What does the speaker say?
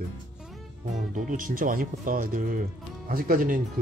너도 진짜 많이 컸다, 애들. 아직까지는.